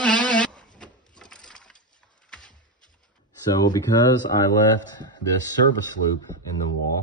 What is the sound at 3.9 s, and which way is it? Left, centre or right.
Speech, left.